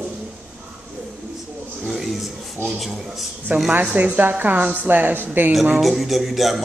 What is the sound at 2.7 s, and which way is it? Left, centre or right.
Speech, centre.